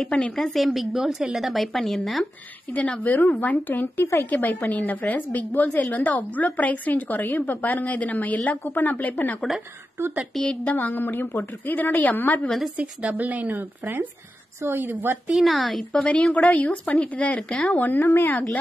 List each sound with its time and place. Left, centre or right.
0.0 s a woman's voice: centre
2.7 s a woman's voice: left
10.3 s speech: centre
10.6 s a woman's voice: left
12.4 s a woman's voice: centre
13.2 s speech: right
15.4 s a woman's voice: centre
15.9 s a woman's voice: centre
17.4 s speech: centre
17.6 s a woman's voice: left